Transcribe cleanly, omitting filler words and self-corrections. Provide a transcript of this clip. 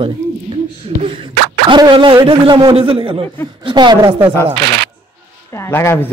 আরে ওলা এটা দিলাম, ওটা চলে গেল সব রাস্তা ছাড়া। লাগা।